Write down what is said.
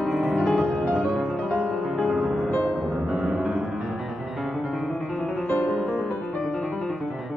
(no speech)